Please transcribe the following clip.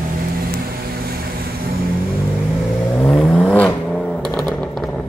(no speech)